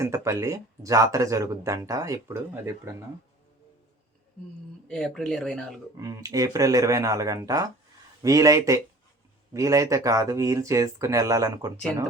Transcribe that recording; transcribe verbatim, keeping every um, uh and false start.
చింతపల్లి జాతర జరుగుద్దంట. ఎప్పుడు అది? ఎప్పుడన్నా? ఏప్రిల్ ఇరవై నాలుగు. ఉమ్, ఏప్రిల్ ఇరవై నాలుగు అంట. వీలైతే, వీలైతే కాదు, వీలు చేసుకుని వెళ్ళాలనుకుంటున్నాను.